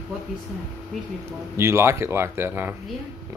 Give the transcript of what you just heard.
What is that? Which report? You like it like that, huh? Yeah.